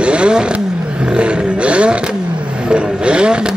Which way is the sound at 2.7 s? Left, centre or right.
Centre.